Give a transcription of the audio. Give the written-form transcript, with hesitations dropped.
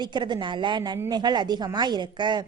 இருக்கிறதுனால நன்மைகள் அதிகமாக இருக்கு.